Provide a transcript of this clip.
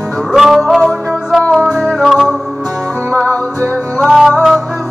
The road goes on and on, for miles and miles.